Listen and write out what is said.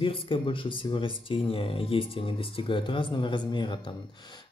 Сибирское больше всего растение, есть они достигают разного размера, там.